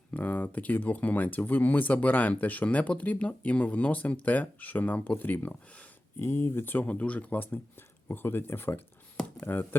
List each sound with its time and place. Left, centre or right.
0.1 s speech: left
6.1 s speech: left
6.7 s speech: left
9.2 s a sound: left